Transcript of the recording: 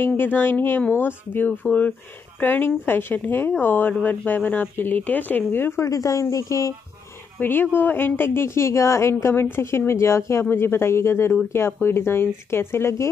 Design है, most beautiful trending fashion है और one by one आपकी latest and beautiful design देखें। वीडियो को एंड तक देखिएगा and comment section में जाके आप मुझे बताइएगा ज़रूर कि आपको ये डिज़ाइंस कैसे लगे।